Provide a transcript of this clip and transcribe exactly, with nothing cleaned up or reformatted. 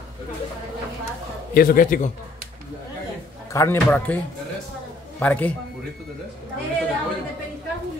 ¿Y eso qué es, chico? Carne por aquí. ¿Para qué? Burritos de res. Burritos de pollo.